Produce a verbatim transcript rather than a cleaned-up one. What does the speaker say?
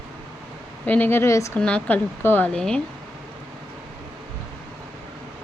Vinegar వేసుకున్నాక కలుపుకోవాలి.